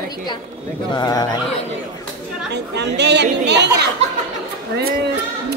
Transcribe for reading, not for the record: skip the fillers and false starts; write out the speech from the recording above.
Ay, tan bella mi negra.